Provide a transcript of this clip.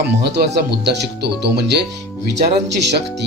महत्वाचा मुद्दा शिकतो, तो म्हणजे विचारांची शक्ती.